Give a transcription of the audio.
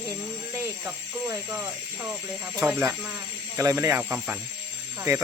เห็นเลขกับกล้วยก็ชอบเลยค่ะเพราะ ชอบแล้ว ว่าชัดมาก ก็เลยไม่ได้เอาความฝัน ค่ะ แต่